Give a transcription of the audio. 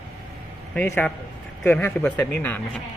นี่ชาร์จเกิน 50%นี่นานไหมครับ